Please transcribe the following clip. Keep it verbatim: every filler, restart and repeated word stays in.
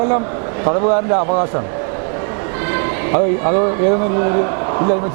എല്ലാം തടവുകാരന്റെ അവകാശമാണ്. അത് അത് ഏതെങ്കിലും രീതിയിൽ ഇല്ലായ്മ.